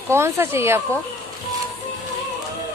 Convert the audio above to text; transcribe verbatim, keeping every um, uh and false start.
कौन सा चाहिए आपको?